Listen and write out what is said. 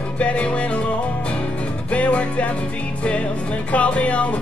Betty went alone. They worked out the details, then called me on the